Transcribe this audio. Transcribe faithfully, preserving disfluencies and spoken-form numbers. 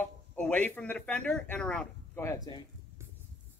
Away from the defender and around him. Go ahead, Sammy.